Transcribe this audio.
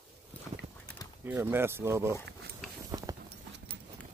You're a mess, Lobo.